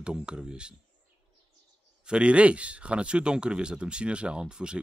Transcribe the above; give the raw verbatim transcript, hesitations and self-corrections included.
Donker wees nie. Vir die res gaan dit so donker wees dat hom siener sy hand voor sy